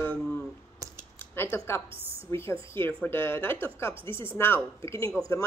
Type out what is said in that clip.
Knight of Cups we have here. For the Knight of Cups, this is now, beginning of the month.